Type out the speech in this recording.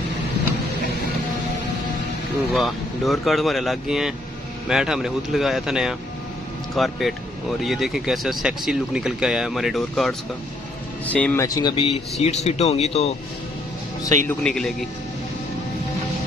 वाह, door card हमारे लग गए हैं, मैट हमने खुद लगाया था नया कारपेट, और ये देखें कैसा सेक्सी लुक निकल के आया है हमारे डोर कार्ड्स का। सेम मैचिंग, अभी सीट्स फिट होंगी तो सही लुक निकलेगी।